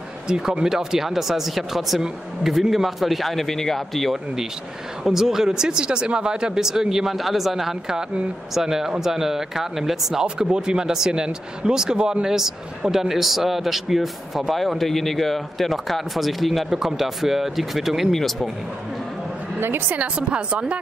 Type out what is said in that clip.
Die kommt mit auf die Hand, das heißt, ich habe trotzdem Gewinn gemacht, weil ich eine weniger habe, die hier unten liegt. Und so reduziert sich das immer weiter, bis irgendjemand alle seine Handkarten und seine Karten im letzten Aufgebot, wie man das hier nennt, losgeworden ist. Und dann ist das Spiel vorbei und derjenige, der noch Karten vor sich liegen hat, bekommt dafür die Quittung in Minuspunkten. Und dann gibt es ja noch so ein paar